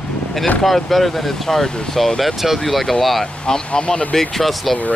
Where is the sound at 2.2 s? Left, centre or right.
Centre.